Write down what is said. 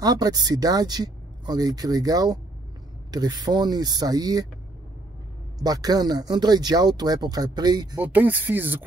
A praticidade, olha aí que legal. Telefone, sair. Bacana, Android Auto, Apple CarPlay, botões físicos.